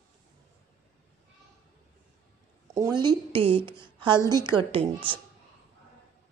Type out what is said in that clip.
Only take healthy cuttings.